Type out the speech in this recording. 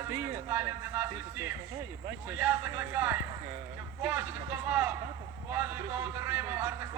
Ти достаєш ножа і бачиш, Я закликаю, щоб кожен, хто мав, кожен, хто отримав артефакт.